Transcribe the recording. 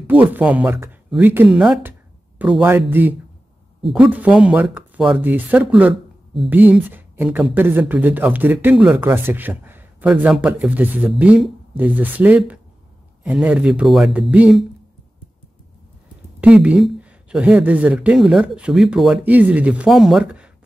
Poor formwork. We cannot provide the good formwork for the circular beams in comparison to that of the rectangular cross section. For example, if this is a beam, there is a slab, and here we provide the beam, T-beam. So here there is a rectangular, so we provide easily the formwork.